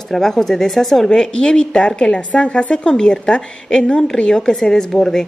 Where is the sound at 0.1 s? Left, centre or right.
Centre.